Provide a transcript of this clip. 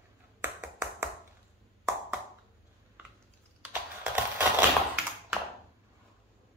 (no speech)